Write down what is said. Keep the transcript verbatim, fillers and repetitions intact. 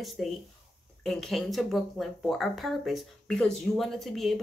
State and came to Brooklyn for a purpose, because you wanted to be able